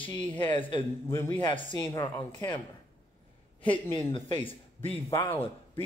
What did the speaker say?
She has, and when we have seen her on camera, hit me in the face, be violent, be